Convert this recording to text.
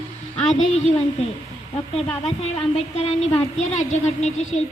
आजही जिवंत आहे. डॉक्टर बाबासाहेब आंबेडकरांनी भारतीय राज्यघटनेचे शिल्प.